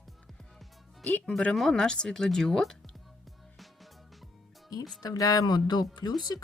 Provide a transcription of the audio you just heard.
І беремо наш світлодіод і вставляємо до плюсика.